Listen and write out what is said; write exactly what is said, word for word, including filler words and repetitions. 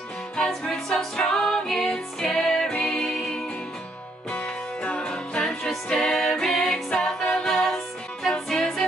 has roots so strong it's scary. The plantress Derek Athelas conceals.